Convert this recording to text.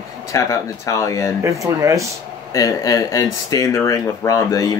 tap out Natalya in 3 minutes and stay in the ring with Ronda.